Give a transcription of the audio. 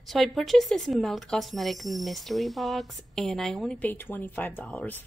So I purchased this Melt Cosmetic mystery box and I only paid $25.